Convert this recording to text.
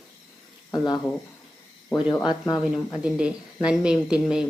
അള്ളാഹു ഓരോ ആത്മാവിനും അതിന്റെ നന്മയും തിന്മയും.